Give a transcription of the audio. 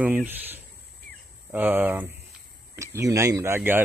You name it, I got